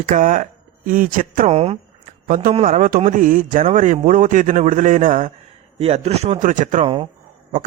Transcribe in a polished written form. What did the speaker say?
ఇక ఈ చిత్రం 1969 జనవరి 3వ తేదీన విడుదలైన ఈ అదృష్టవంతుడు చిత్రం ఒక